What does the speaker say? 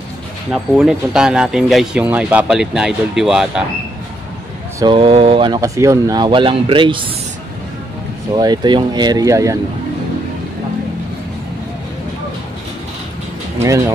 Napunit, puntahan natin guys yung ipapalit na Idol Diwata. So ano kasi yun, walang brace. So ito yung area yan. Ngayon,